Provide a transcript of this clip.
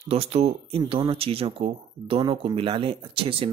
दोस्तों, इन दोनों चीज़ों को दोनों को मिला लें, अच्छे से।